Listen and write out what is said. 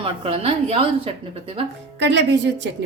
ಮಾಡ್ಕೊಳ್ಳೋಣ. ಯಾವ್ದ್ರ ಚಟ್ನಿ ಪ್ರತಿಭಾ? ಕಡಲೆ ಬೀಜದ ಚಟ್ನಿ.